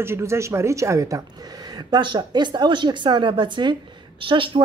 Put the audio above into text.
دووجای ژمارەیەکی ئاوێتە. باشە، ئێستا ئەوەش یەکسانە بەچێ؟ شەش.